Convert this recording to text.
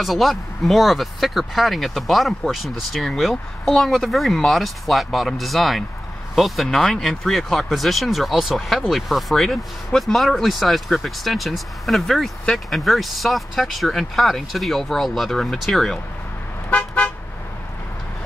Has a lot more of a thicker padding at the bottom portion of the steering wheel, along with a very modest flat bottom design. Both the 9 and 3 o'clock positions are also heavily perforated with moderately sized grip extensions and a very thick and very soft texture and padding to the overall leather and material.